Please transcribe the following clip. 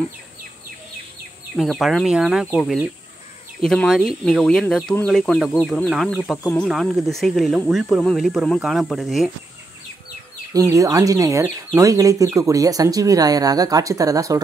மிக பழமையான கோவில். இது மாதிரி மிக உயர்ந்த தூண்களை கொண்ட கோபுரம் நான்கு பக்கமும் நான்கு திசைகளிலும் உள்புறமும் வெளிப்புறமும் காணப்படுது. இங்கு ஆஞ்சநேயர் நோய்களை தீர்க்கக்கூடிய சஞ்சீவி ராயராக காட்சி தரதா சொல்றாங்க.